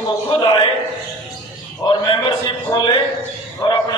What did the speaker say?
वो खुद आए और मेंबरशिप खोले और अपना।